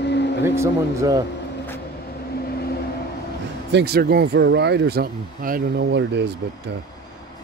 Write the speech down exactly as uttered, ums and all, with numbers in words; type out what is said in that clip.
I think someone's uh, thinks they're going for a ride or something. I don't know what it is, but uh,